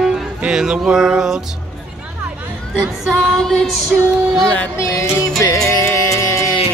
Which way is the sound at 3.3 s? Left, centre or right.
Centre.